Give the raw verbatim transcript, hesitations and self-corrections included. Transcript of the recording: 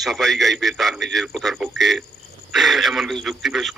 সাফাই গাইবে তার নিজের কথার পক্ষে, এমন কিছু যুক্তি পেশ।